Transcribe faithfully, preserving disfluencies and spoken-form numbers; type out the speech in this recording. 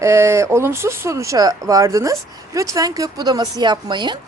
E, olumsuz sonuca vardınız. Lütfen kök budaması yapmayın.